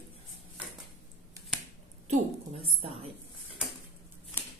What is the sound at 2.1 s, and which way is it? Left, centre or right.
A woman's voice, right.